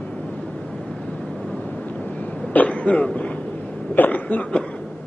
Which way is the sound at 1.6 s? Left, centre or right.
Left.